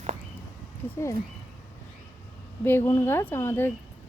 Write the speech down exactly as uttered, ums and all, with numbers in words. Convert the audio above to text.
ঠিক আছে, বেগুন গাছ আমাদের।